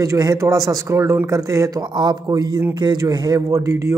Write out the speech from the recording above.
जो है थोड़ा सा स्क्रॉल डाउन करते हैं तो आपको इनके जो है वो DDO।